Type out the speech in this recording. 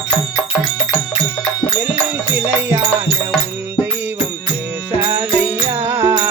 எல்லும் சிலையான உன் தெய்வம் பேசாதையா.